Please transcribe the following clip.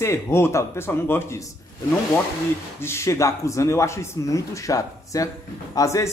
Errou, tá? Pessoal, não gosto disso. Eu não gosto de chegar acusando, eu acho isso muito chato, certo? Às vezes.